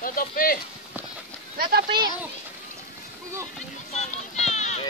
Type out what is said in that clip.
Topi! Topi!